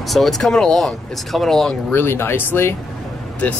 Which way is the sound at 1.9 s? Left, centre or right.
Left.